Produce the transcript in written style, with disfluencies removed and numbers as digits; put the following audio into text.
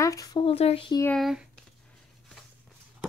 Folder here.